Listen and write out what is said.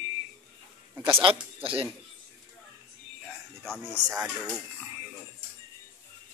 Ang cash out, cash in. Yan, dito kami sa loob.